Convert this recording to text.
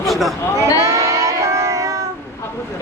봅시다. 네.